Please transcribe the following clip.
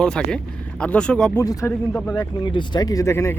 থাকে। আর দর্শক, অপোজিট সাইডে কিন্তু আপনার 1 মিনিট স্ট্রাইক, এই যে দেখেন।